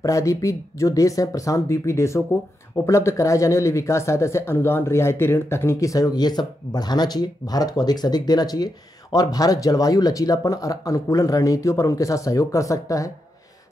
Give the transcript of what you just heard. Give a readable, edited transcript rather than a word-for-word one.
प्रायद्वीपीय जो देश हैं, प्रशांत द्वीपीय देशों को उपलब्ध कराए जाने वाली विकास सहायता से अनुदान, रियायती ऋण, तकनीकी सहयोग, ये सब बढ़ाना चाहिए, भारत को अधिक से अधिक देना चाहिए। और भारत जलवायु लचीलापन और अनुकूलन रणनीतियों पर उनके साथ सहयोग कर सकता है।